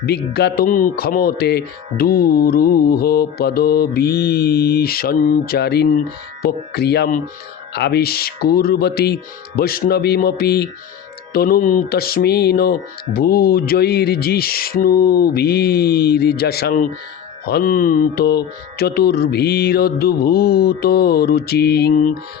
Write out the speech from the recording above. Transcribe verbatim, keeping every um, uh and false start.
বিজ্ঞাতুং ক্ষমতে দুরূহ পদবী সঞ্চারিণ প্রক্রিয়াম আবিষ্কুর্বতি বৈষ্ণবীমপি তনুং তস্মিন ভুজৈর্জিষ্ণুভির্যশাং হন্ত চতুর্ভিরদ্ভূত রুচিং।